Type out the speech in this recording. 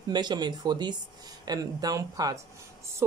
measurement for this down part. So.